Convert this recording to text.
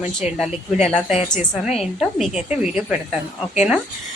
చేయండి. ఆ లిక్విడ్ ఎలా తయారు చేశానో ఏంటో మీకైతే వీడియో పెడతాను, ఓకేనా?